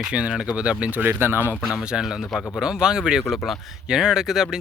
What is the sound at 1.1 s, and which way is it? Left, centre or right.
Speech, right.